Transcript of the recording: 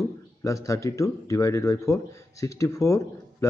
Plus 32 divided by 4, 64 plus.